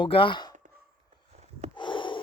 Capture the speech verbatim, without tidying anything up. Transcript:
Droga.